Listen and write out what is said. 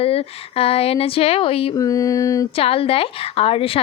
এনেছে, ওই চাল দেয়। আর।